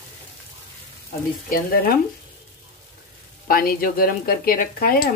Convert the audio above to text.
अब इसके अंदर हम पानी जो गरम करके रखा है।